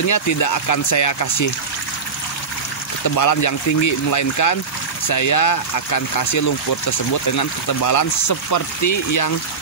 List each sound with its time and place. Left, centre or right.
0.0 s speech: left
3.2 s speech: left